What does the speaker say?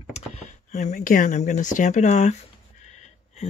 I'm going to stamp it off.